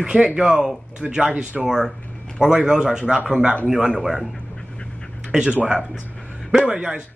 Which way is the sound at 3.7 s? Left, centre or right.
Centre.